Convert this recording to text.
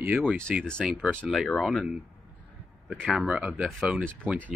You, or you see the same person later on and the camera of their phone is pointing.